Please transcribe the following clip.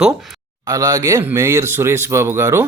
అలాగే మేయర్ సురేష్ బాబు గారు.